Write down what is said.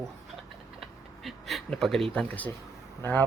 Napagalitan kasi.